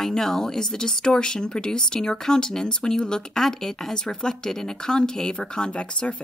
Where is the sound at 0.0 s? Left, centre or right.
Centre.